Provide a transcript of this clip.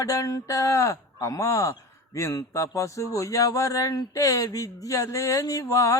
అమ్మా వింత పశువు ఎవరంటే విద్య లేని.